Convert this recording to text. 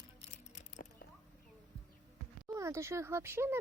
Ти що, їх вообще не